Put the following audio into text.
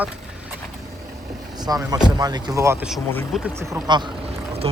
Самі максимальні кіловати, що можуть бути в цих руках.